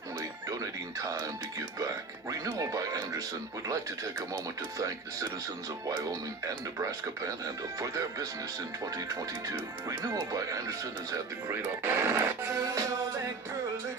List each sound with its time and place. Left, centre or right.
0.2 s music: right
1.8 s speech: right
11.6 s speech: right